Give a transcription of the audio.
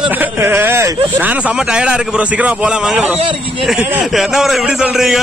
நானும் செம்ம டயர்டா இருக்கு ப்ரோ, சீக்கிரமா போலாம் வாங்க ப்ரோ. என்ன ப்ரோ இப்படி சொல்றீங்க?